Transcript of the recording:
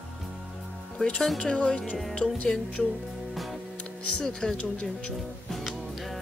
回穿最后一组中间珠，4颗中间珠。